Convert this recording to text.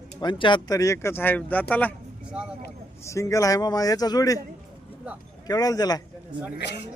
75 एकच आहे. दाताला सिंगल आहे मामा. याचा जोडी केवढ्याला दिला?